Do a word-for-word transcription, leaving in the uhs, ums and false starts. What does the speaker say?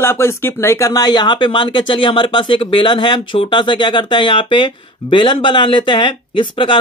आपको स्किप नहीं करना है। यहाँ पे मान के चलिए हमारे पास एक बेलन है, हम छोटा सा क्या करते हैं यहाँ पे बेलन बना लेते हैं। इस प्रकार।